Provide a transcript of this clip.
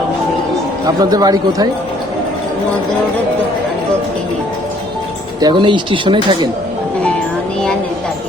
মরে গেছে। আপনাদের বাড়ি কোথায়? নদীর দক্ষিণে। তো এখন এই স্টেশনেই থাকেন? হ্যাঁ, আমি এনে থাকি।